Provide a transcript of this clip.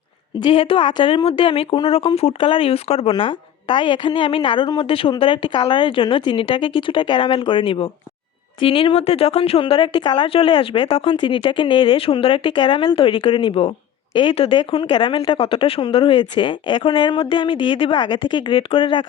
যেহেতু আচারের মধ্যে আমি কোনো রকম food colour use করব না, তাই এখানে আমি নাড়ুর মধ্যে সুন্দর একটি কালারের জন্য চিনিটাকে কিছুটা ক্যারামেল করে নিব। চিনির মধ্যে যখন সুন্দর একটি কালার চলে আসবে তখন চিনিটাকে নেড়ে সুন্দর একটি ক্যারামেল তৈরি করে নিব। এই তো দেখুন ক্যারামেলটা কতটা সুন্দর হয়েছে। এখন এর মধ্যে আমি দিয়ে দিব আগে থেকে গ্রেট করে রাখা।